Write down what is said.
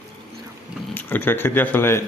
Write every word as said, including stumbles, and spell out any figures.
এটা খেতে আসলে।